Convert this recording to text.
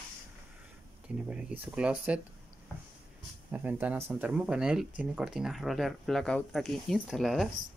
Tiene por aquí su closet. Las ventanas son termopanel. Tiene cortinas roller blackout aquí instaladas.